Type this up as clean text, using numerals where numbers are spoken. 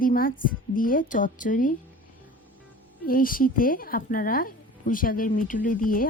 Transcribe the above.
মাছ দিয়ে চচ্চড়ি। এই শীতে আপনারা পুঁইশাকের মিটুলি দিয়ে